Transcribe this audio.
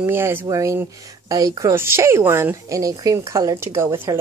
Mia is wearing a crochet one in a cream color to go with her.